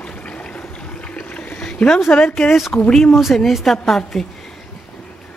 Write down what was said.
Y vamos a ver qué descubrimos en esta parte.